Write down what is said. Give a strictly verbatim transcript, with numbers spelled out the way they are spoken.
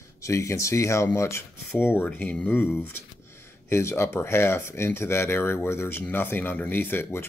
So you can see how much forward he moved his upper half into that area where there's nothing underneath it, which